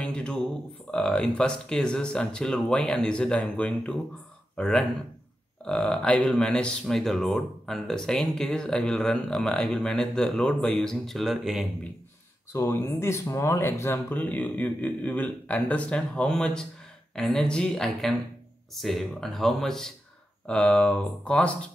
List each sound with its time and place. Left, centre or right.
0.0 s a sound: centre
0.9 s speech: centre
12.5 s speech: left
14.1 s speech: centre